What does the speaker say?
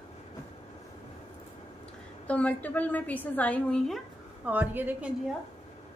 तो मल्टीपल में पीसेस आई हुई हैं। और ये देखें जी आप।